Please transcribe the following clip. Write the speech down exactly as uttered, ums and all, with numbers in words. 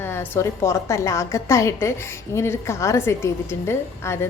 Sorry, പുറത്തല്ല, അകത്തായിട്ട് ഇങ്ങനൊരു car set ചെയ്തിട്ടുണ്ട്. അത്.